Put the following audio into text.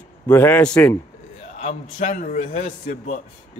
Rehearsing. I'm trying to rehearse it, but.